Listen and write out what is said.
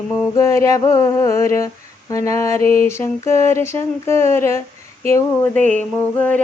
मोगऱ्या बहर, म्हणा रे शंकर शंकर, येऊ दे मोगऱ्या.